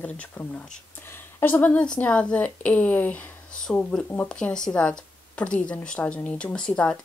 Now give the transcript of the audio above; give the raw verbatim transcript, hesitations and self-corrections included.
Grandes pormenores. Esta banda desenhada é sobre uma pequena cidade perdida nos Estados Unidos, uma cidade.